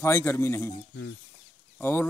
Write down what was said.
सफाई कर्मी नहीं है। और।